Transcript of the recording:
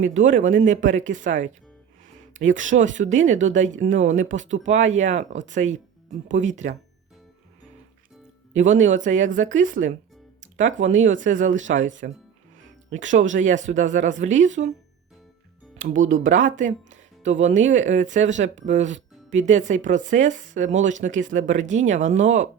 Помідори, вони не перекисають. Якщо сюди ну, не поступає оцей повітря. І вони оце як закисли, так вони оце залишаються. Якщо вже я сюди зараз влізу, буду брати, то вони, це вже піде цей процес, молочно-кисле бродіння, воно.